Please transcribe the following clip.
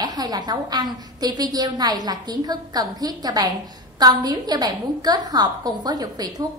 Hay là nấu ăn thì video này là kiến thức cần thiết cho bạn. Còn nếu như bạn muốn kết hợp cùng với những vị thuốc.